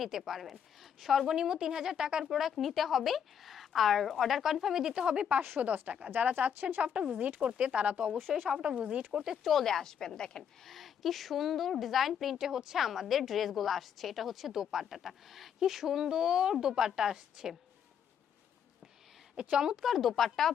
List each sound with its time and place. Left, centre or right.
0.0 s a woman's voice: centre
2.2 s a woman's voice: centre
5.0 s speech: right
5.4 s speech: right
6.8 s speech: right
9.4 s a woman's voice: centre
9.6 s a woman's voice: centre
10.7 s a woman's voice: centre
19.4 s a woman's voice: centre
19.8 s a woman's voice: centre